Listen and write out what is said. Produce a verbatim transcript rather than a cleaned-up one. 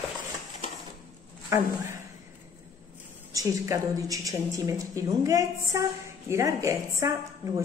Allora, circa dodici centimetri di lunghezza, di larghezza due.